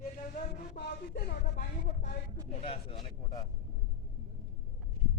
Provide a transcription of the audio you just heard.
মোটা আছে, অনেক মোটা আছে।